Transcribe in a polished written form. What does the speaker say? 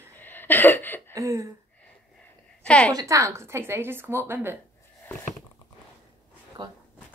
Just push it down because it takes ages to come up, remember? Go on.